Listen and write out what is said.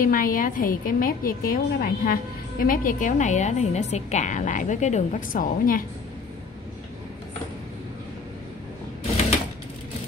May thì cái mép dây kéo các bạn ha, cái mép dây kéo này thì nó sẽ cạ lại với cái đường vắt sổ nha.